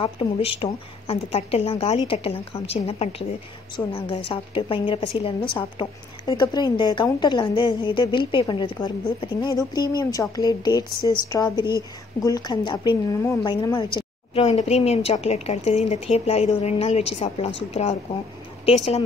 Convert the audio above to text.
சாப்பிட்டு முடிச்சிட்டோம். அந்த தட்டெல்லாம் காலி தட்டெல்லாம் காமிச்சு என்ன பண்ணுறது? ஸோ நாங்கள் சாப்பிட்டு பயங்கர பசியிலேருந்தும் சாப்பிட்டோம். அதுக்கப்புறம் இந்த கவுண்டரில் வந்து இது பில் பே பண்ணுறதுக்கு வரும்போது பார்த்திங்கன்னா ஏதோ premium chocolate, dates, strawberry, gulkand அப்படின்னு என்னமோ பயங்கரமாக வச்சு. அப்புறம் இந்த ப்ரீமியம் சாக்லேட்க்கு அடுத்தது இந்த தேப்லா, இது ஒரு 2 நாள் வச்சு சாப்பிட்லாம், சூப்பராக இருக்கும். டேஸ்டெல்லாம்.